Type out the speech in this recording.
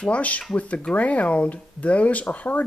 Flush with the ground, those are hard.